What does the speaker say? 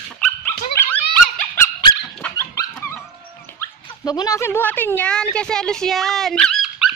Wag mo na kasing buhatin yan. Nagseselos yan.